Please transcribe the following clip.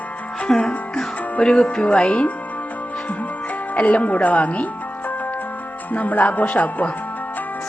ഒരു കുപ്പി വൈൻ എല്ലാം കൂടെ വാങ്ങി നമ്മൾ ആഘോഷമാക്കുക.